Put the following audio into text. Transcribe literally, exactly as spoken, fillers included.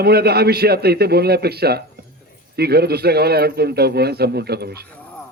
त्यामुळे आता हा विषय आता इथे बोलण्यापेक्षा ती घर दुसऱ्या गावाला अलॉट करून टाकू आणि संपून टाकू विषय.